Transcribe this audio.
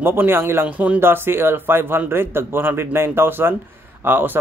Mao po ni ang ilang Honda CL 500, tag 409,000. Usa.